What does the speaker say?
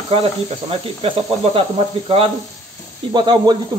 Picado aqui, pessoal, mas aqui o pessoal pode botar tomate picado e botar o molho de tomate.